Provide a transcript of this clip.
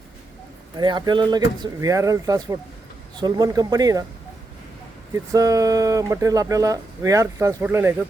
आणि आपल्याला लगेच VRL transport, Solomon company आहे ना, तिचं मटेरियल आपल्याला VR ट्रान्सपोर्टला न्यायचं.